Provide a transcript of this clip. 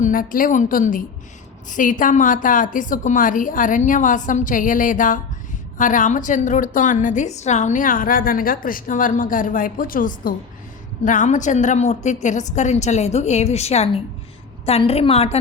ఉన్నట్లే ఉంటుంది. సీతామాత అతి సుకుమారి అరణ్యవాసం చెయ్యలేదా ఆ రామచంద్రుడితో అన్నది శ్రావణి ఆరాధనగా కృష్ణవర్మ గారి వైపు చూస్తూ. రామచంద్రమూర్తి తిరస్కరించలేదు ఏ విషయాన్ని. తండ్రి మాట.